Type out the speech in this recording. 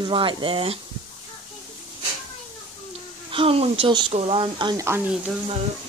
Right there. How long till school? I need the remote.